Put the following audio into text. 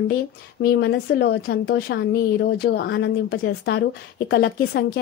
మీ మనసులో సంతోషాన్ని ఈరోజు ఆనందింపజేస్తారు. ఇక లక్కీ సంఖ్య.